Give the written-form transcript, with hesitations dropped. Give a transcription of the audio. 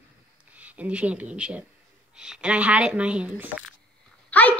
In the championship. And I had it in my hands. Hi.